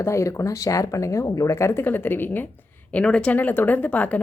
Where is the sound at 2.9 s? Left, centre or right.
Centre.